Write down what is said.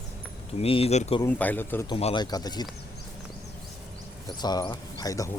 तुम्ही जर करून पाहिलं तर तुम्हाला कदाचित त्याचा फायदा होऊ.